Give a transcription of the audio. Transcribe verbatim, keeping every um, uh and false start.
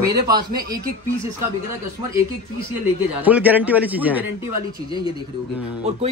मेरे पास में एक एक पीस इसका बिक रहा है, कस्टमर एक एक पीस ये लेके जा रहा है। फुल गारंटी वाली चीजें हैं, फुल गारंटी वाली चीजें ये देख रहे होगे। और कोई।